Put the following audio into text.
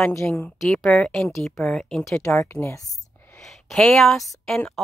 Plunging deeper and deeper into darkness, chaos and